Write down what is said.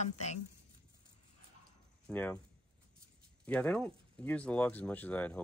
Something. Yeah. Yeah, they don't use the logs as much as I had hoped.